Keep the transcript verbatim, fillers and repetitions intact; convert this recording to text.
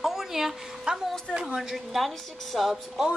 Oh, and yeah, I'm almost at a hundred ninety-six subs. All